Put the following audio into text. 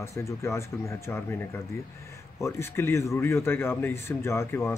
हैं, जो कि आजकल में 4 महीने कर दिए। और इसके लिए ज़रूरी होता है कि आपने eSIM जाके वहाँ।